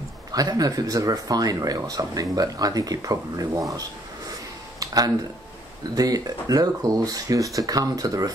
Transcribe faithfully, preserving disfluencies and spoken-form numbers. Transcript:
I don't know if it was a refinery or something, but I think it probably was. And the locals used to come to the